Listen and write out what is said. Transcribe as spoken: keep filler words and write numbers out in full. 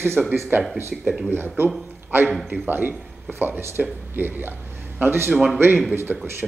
Of this characteristic that you will have to identify the forest area. Now this is one way in which the question.